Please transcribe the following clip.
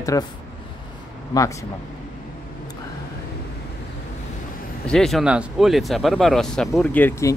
Метров максимум. Здесь у нас улица Барбаросса, Бургер Кинг.